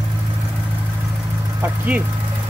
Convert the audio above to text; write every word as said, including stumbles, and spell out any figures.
Aqui.